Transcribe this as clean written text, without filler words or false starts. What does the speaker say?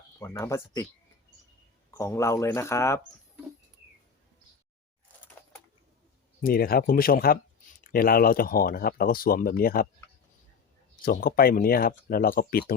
หัวน้ำพลาสติก ของเราเลยนะครับ นี่นะครับคุณผู้ชมครับ เวลาเราจะห่อนะครับ เราก็สวมแบบนี้ครับ สวมเข้าไปแบบนี้ครับ แล้วเราก็ปิดตรง